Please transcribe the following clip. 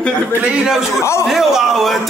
Kleno is origineel, ouwe.